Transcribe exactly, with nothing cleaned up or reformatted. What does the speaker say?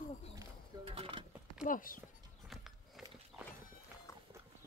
باش.